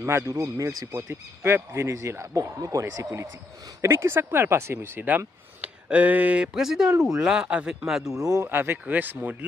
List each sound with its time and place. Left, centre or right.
0.0 s speech: right
0.4 s speech: right
3.8 s speech: right; by 6.5 s centre
6.5 s speech: centre
8.2 s speech: right
8.5 s speech: right